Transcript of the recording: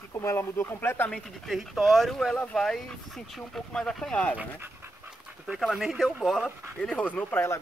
E como ela mudou completamente de território, ela vai se sentir um pouco mais acanhada, né? Tanto é que ela nem deu bola, ele rosnou pra ela.